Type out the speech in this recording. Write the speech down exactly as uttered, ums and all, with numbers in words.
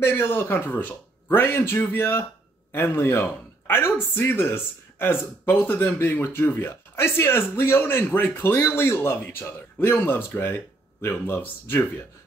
Maybe a little controversial. Gray and Juvia and Leone. I don't see this as both of them being with Juvia. I see it as Leone and Gray clearly love each other. Leone loves Gray, Leone loves Juvia.